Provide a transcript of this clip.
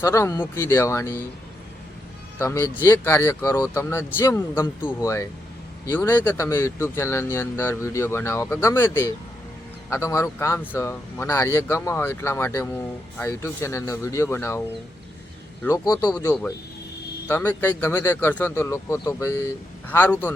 શરમ મૂકી દેવાની. તમે જે કાર્ય કરો, તમને જેમ ગમતું હોય, એવું નહીં કે તમે યુટ્યુબ ચેનલની અંદર વિડીયો બનાવો કે ગમે તે. આ તો મારું કામ છે, મને આર્ય ગમે હોય એટલા માટે હું આ યુટ્યુબ ચેનલનો વિડીયો બનાવું. લોકો તો જો ભાઈ, તમે કંઈક ગમે તે કરશો ને તો લોકો તો ભાઈ સારું તો.